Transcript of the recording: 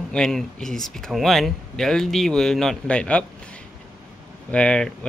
When it is become 1, the LED will not light up, where